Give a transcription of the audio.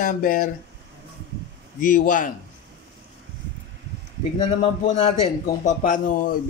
Number G1. Tignan naman po natin kung paano.